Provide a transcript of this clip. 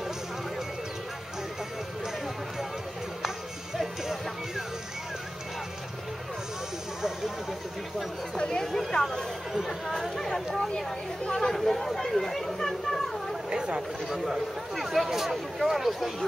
Esatto. Sì, sul cavallo sta.